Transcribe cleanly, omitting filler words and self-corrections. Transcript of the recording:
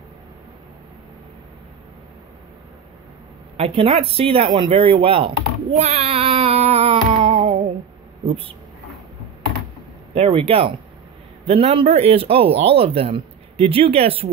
I cannot see that one very well. Wow! Oops. There we go. The number is, oh, all of them. Did you guess